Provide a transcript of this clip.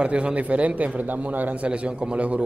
Partidos son diferentes, enfrentamos una gran selección como lo es Uruguay.